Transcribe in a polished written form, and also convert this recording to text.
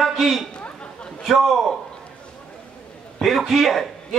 की जो बेरुखी है, ये।